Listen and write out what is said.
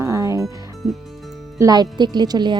Light দেখলে চলে।